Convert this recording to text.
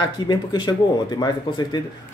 Aqui mesmo porque chegou ontem, mas com certeza.